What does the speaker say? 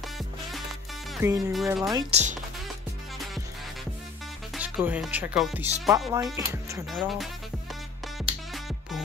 Green and red light. Let's go ahead and check out the spotlight. Turn that off. Boom.